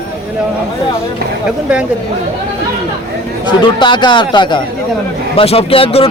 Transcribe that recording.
এখন ব্যাংকে। শুধু টাকা আর টাকা। বা সবকে এক গরু।